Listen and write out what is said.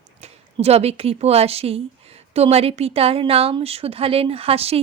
যবে কৃপ আসি তোমারে পিতার নাম শুধালেন হাসি।